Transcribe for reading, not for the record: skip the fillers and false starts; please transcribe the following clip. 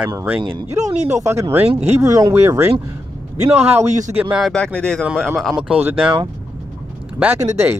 Diamond ring, and you don't need no fucking ring. Hebrews don't wear ring. You know how we used to get married back in the days, and I'm gonna close it down. Back in the days,